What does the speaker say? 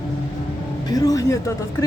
Пиронья тут.